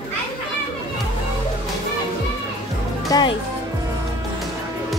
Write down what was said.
তাই।